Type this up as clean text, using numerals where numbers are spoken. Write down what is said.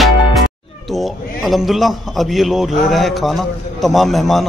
तो अल्हम्दुलिल्लाह अब ये लोग ले रहे हैं खाना, तमाम मेहमान।